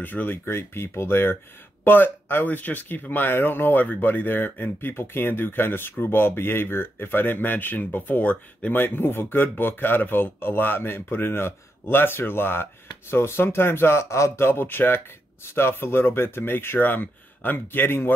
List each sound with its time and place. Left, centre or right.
0.0 s speech: left
0.5 s speech: left
8.8 s speech: left
14.1 s speech: left
14.4 s speech: left
15.4 s speech: left